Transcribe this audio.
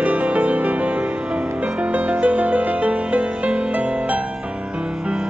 (no speech)